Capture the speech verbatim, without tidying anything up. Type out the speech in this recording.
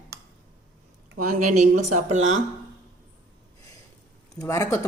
வாங்க, நீங்களும் சாப்பிட்லாம். வர கொத்தமல்லி.